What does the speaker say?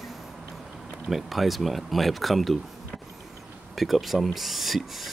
Magpies might have come to pick up some seeds.